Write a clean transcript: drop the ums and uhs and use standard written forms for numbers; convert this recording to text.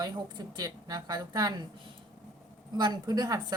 2567 นะคะทุกท่าน วันพฤหัส